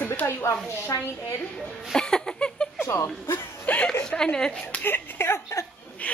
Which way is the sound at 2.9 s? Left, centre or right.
Left.